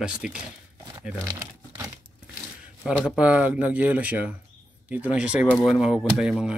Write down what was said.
Plastic. Ito. Para kapag nagyelo siya, dito lang siya sa ibabaw na mapupunta yung mga